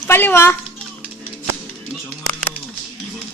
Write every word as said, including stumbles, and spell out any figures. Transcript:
빨리 와.